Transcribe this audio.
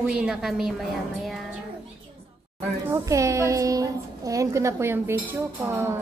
Uwi na kami maya-maya. Okay. End ko na po yung video ko.